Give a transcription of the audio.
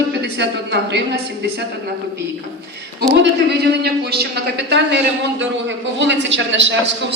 551 гривна 71 копійка. Погодити виділення коштів на капітальний ремонт дороги по вулиці Чернишевського.